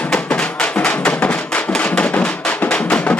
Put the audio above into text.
(no speech)